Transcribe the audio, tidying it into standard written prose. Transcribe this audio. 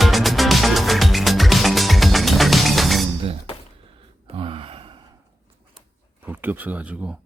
했는데 볼 게 없어가지고.